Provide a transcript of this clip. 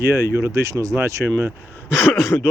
Є юридично значимими.